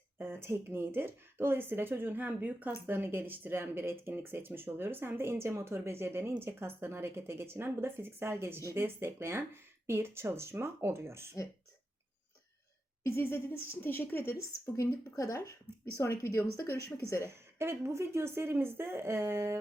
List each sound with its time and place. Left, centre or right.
0.2 s speech: right
13.0 s a woman's voice: left
17.2 s speech: right